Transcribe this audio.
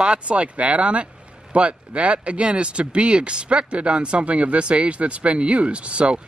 Spots like that on it. But that, again, is to be expected on something of this age that's been used. So